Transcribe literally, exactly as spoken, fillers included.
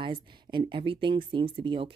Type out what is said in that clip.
And everything seems to be okay.